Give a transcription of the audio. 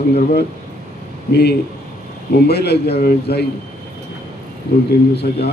संदर्भात मी मुंबईला ज्यावेळेस जाईल 2-3 दिवसाच्या.